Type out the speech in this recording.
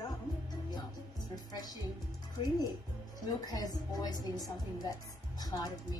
Yum. It's refreshing. Creamy. Milk has always been something that's part of me.